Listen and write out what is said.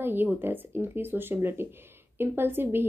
ये होता है increase sociability. Impulsive.